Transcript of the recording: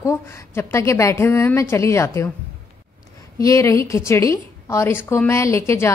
को जब तक ये बैठे हुए हैं मैं चली जाती हूँ। ये रही खिचड़ी और इसको मैं लेके जा।